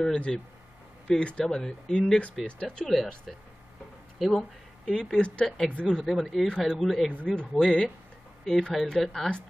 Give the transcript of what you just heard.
যে পেজটা, মানে ইন্ডেক্স পেজটা চলে আসছে। এবং এই পেজটা এক্সিকিউট হতে, মানে এই ফাইলগুলো এক্সিকিউট হয়ে এই ফাইলটা।